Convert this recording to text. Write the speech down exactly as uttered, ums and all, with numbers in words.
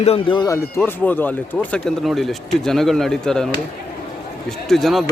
ಒಂದು ದೇವ ಅಲ್ಲಿ ತೋರಿಸ್ಬೋದು. ಅಲ್ಲಿ ತೋರ್ಸಕ್ಕೆ ಅಂದ್ರೆ ನೋಡಿ, ಇಲ್ಲಿ ಎಷ್ಟು ಜನಗಳು ನಡೀತಾರೆ ನೋಡಿ, ಎಷ್ಟು ಜನ.